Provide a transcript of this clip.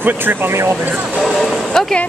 Quick trip on the elevator. Okay.